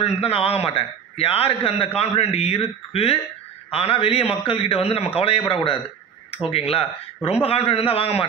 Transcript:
தான் நான் வாங்க மாட்டேன். யாருக்கு அந்த கான்ஃபிடென்ட் இருக்குது, ஆனால் வெளியே மக்கள்கிட்ட வந்து நம்ம கவலையே படக்கூடாது, ஓகேங்களா? ரொம்ப கான்ஃபிடென்ட் இருந்தால் வாங்க மாட்டேன்.